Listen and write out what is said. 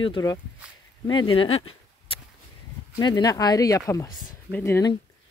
O. Medine ayrı yapamaz. Medine'nin.